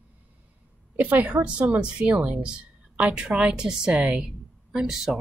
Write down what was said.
If I hurt someone's feelings, I try to say, I'm sorry.